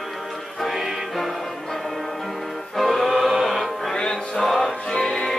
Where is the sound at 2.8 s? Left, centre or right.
Centre.